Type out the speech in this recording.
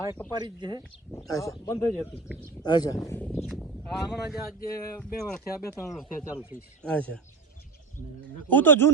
આ કપારી જ છે. બંધ જ હતી. આ હમણાં જ આજે 2 વર્ષ થયા, 2-3 વર્ષ થયા ચાલુ થઈ છે. હું તો જૂન.